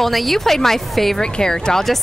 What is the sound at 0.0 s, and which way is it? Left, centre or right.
A woman's voice, centre.